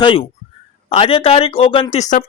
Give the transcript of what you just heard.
થયું. આજે તારીખ 29.